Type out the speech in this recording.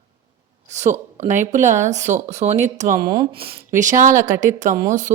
నైపుల శోణిత్వము, విశాల కటిత్వము.